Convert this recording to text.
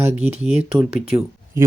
ഗിരിയെ തോൽപ്പിച്ചു.